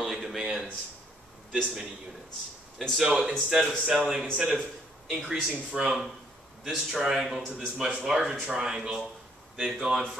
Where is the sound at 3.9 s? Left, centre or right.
Centre.